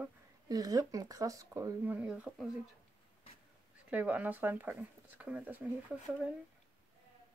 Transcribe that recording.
Rippen, krass, wie man ihre Rippen sieht. Muss ich gleich woanders reinpacken. Das können wir jetzt erstmal hierfür verwenden.